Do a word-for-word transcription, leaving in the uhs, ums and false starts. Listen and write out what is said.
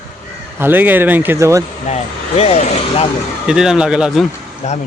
आलोय काय रे बँकेजवळ? नाही, वेळ लांब आहे. किती टाइम लागेल अजून? दहा मिनिट.